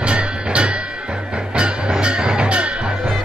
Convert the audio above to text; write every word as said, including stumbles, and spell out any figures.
(no speech)